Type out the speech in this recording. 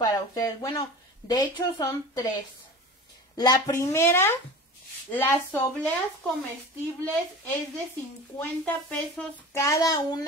Para ustedes. Bueno, de hecho son tres. La primera, las obleas comestibles es de 50 pesos cada una.